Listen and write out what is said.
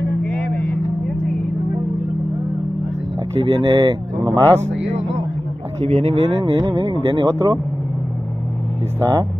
Aquí viene uno más. Aquí viene, miren, miren, miren, viene otro. Aquí está.